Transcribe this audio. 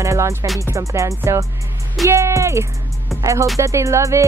When I launched my Beachfront plan. So yay! I hope that they love it.